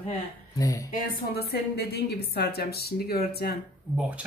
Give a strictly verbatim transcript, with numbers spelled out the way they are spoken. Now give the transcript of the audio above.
He. Ne? En sonunda senin dediğin gibi saracağım, şimdi göreceksin. Bohça.